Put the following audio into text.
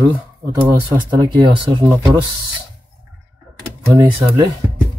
अथवा स्वास्थ्यलाई केही असर नपरोस् भन्ने हिसाबले।